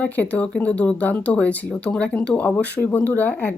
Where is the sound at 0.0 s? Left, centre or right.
Left.